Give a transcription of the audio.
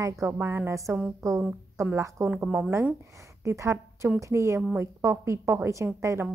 ហើយក៏បានសុំកូនកំឡោះកូនក្រមុំហ្នឹងគឺថតជុំគ្នាមួយប៉ុស្តិ៍ពីរប៉ុស្តិ៍អីចឹងទៅ។